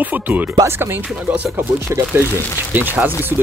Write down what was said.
O futuro. Basicamente, o negócio acabou de chegar pra gente. A gente rasga isso